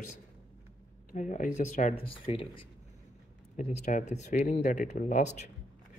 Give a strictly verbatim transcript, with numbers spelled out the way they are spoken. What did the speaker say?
I, I just had this feelings. I just have this feeling that it will last.